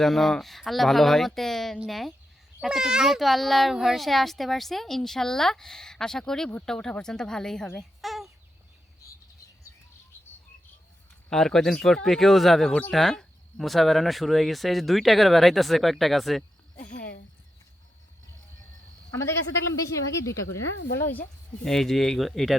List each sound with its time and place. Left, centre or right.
0.0 s a child's voice: centre
2.6 s a child's voice: centre
7.8 s a sound: centre
11.3 s a child's voice: centre
19.7 s speech: left
21.0 s speech: left
21.6 s a child's voice: centre